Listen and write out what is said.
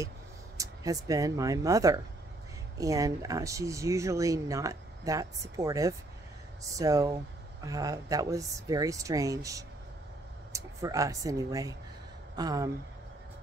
Has been my mother, and she's usually not that supportive, so that was very strange for us anyway.